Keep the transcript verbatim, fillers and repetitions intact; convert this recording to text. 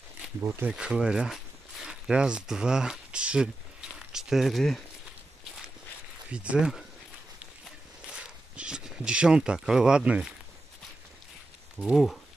Bo to jak cholera. Raz, dwa, trzy, cztery. Widzę. Dziesiątak, ale ładny. Uuu.